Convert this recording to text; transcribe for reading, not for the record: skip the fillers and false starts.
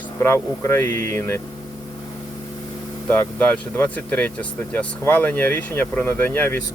Справ України. Так, далі. 23 стаття. Схвалення рішення про надання військового.